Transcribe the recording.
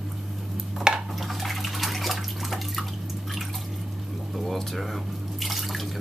Mop the water out. I think